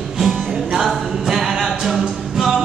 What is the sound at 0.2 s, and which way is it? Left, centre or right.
Music, centre.